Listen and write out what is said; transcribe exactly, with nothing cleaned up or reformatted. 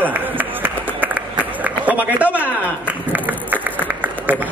Toma que toma. Toma.